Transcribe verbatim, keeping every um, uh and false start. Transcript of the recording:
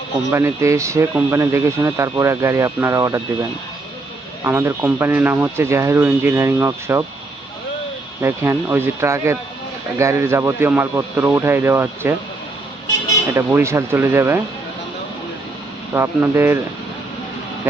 কোম্পানিতে এসে কোম্পানি দেখে শুনে তারপরে গাড়ি আপনারা অর্ডার দিবেন। আমাদের কোম্পানির নাম হচ্ছে জাহিরুল ইঞ্জিনিয়ারিং ওয়ার্কশপ। দেখেন ওই যে ট্রাকের গাড়ির যাবতীয় মালপত্র উঠাই দেওয়া হচ্ছে, এটা বরিশাল চলে যাবে। তো আপনাদের।